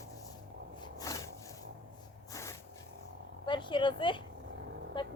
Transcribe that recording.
Перші рази так.